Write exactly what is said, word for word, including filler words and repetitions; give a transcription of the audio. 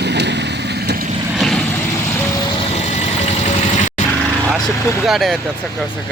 असे खूप गाड्या येतात सकाळ सकाळ.